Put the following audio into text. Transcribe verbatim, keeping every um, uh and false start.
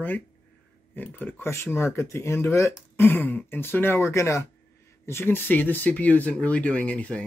Right? And put a question mark at the end of it. And so now we're gonna, as you can see, the C P U isn't really doing anything.